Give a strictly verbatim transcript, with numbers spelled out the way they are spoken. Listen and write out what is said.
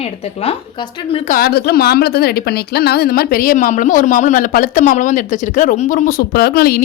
எடுத்துக்கலாம். Custard milk ஆறுறதுக்குள்ள மாம்பழத்தை வந்து ரெடி பண்ணிக்கலாம். நான் வந்து இந்த மாதிரி பெரிய மாம்பழமும் ஒரு மாம்பழம் நல்ல பழுத்த மாம்பழம் வந்து எடுத்து வச்சிருக்கிறேன். ரொம்ப ரொம்ப சூப்பராக இருக்கும். நல்லா.